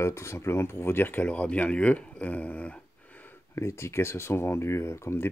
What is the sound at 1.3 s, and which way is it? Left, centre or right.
Speech, left.